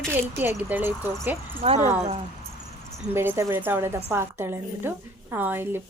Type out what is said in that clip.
ಹೆಲ್ತಿಯಾಗಿದ್ದಾಳೆ, it's okay. ಬೆಳೀತಾ ಬೆಳೀತಾ ಅವಳೆ ದಪ್ಪ ಆಗ್ತಾಳೆ ಅಂದ್ಬಿಟ್ಟು ಇಲ್ಲಿ.